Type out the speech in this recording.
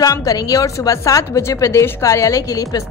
करेंगे और सुबह 7 बजे प्रदेश कार्यालय के लिए।